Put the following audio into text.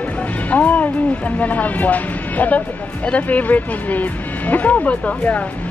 Ah, Reese, I'm gonna have one. Ito favorite ni Jade. Gusto mo ba to? Yeah.